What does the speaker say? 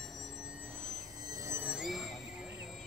A ideia.